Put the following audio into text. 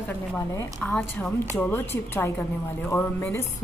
करने वाले हैं। आज हम जोलो चिप ट्राई करने वाले हैं और मैंने